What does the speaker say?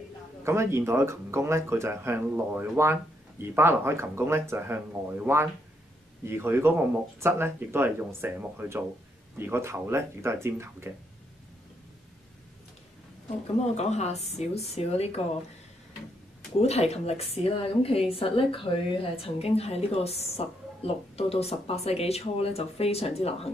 咁咧，現代嘅琴弓咧，佢就係向內彎；而巴洛克琴弓咧就係向外彎。而佢嗰個木質咧，亦都係用蛇木去做，而個頭咧亦都係尖頭嘅。好，咁我講下少少呢個古提琴歷史啦。咁其實咧，佢曾經喺呢個16到18世紀初咧，就非常之流行。